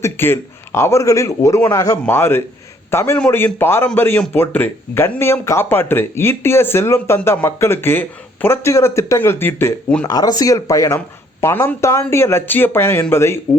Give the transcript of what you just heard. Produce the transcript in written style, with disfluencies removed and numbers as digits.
கேள், அவர்களில் ஒருவனாக மாறு. தமிழ் மொழியின் பாரம்பரியம் போற்று, கண்ணியம் காப்பாற்று, ஈட்டிய செல்வம் தந்த மக்களுக்கு புரட்சிகர திட்டங்கள் தீட்டு. உன் அரசியல் பயணம் பணம் தாண்டிய லட்சிய பயணம் என்பதை.